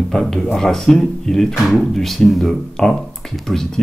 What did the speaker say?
de A racine, il est toujours du signe de A qui est positif.